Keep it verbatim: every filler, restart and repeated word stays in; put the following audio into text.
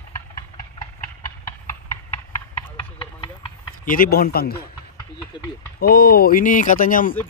Ini pohon mangga. Oh, ini katanya.